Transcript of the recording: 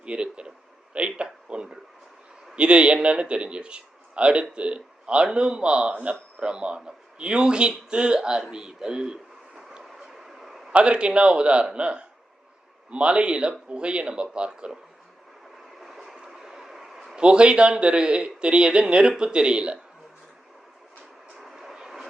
இருக்கிறது. ரைட்டா? ஒன்று. இது என்னன்னு தெரிஞ்சிருச்சு. அடுத்து அனுமான பிரமாணம், யூகித்து அறிதல். அதற்கு என்ன உதாரணம்? மலையில புகையை நம்ம பார்க்கிறோம். புகைதான் தெரியுது, நெருப்பு தெரியல.